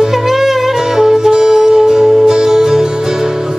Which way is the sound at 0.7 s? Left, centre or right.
Centre.